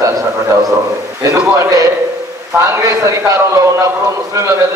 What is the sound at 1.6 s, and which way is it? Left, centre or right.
A man's voice, right.